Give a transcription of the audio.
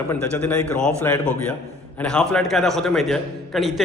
आपण त्याच्यात ना एक रॉ फ्लॅट बघूया. आणि हा फ्लॅट काय दाखवतो माहिती आहे, कारण इथे.